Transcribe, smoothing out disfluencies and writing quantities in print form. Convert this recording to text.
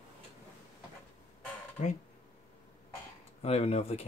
Right? I don't even know if the